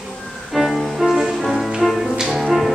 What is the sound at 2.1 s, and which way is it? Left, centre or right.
Music, centre.